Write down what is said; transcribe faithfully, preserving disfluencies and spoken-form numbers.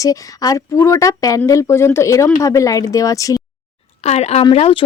আর পুরোটা প্যান্ডেল পর্যন্ত এরমভাবে লাইট দেওয়া ছিল। আর আমরাও।